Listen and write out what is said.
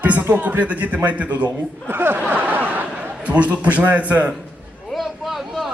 Після того куплета діти мають йти додому. Тому що тут починається.